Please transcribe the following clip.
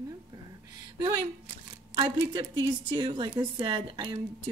Remember. But anyway, I picked up these two. Like I said, I am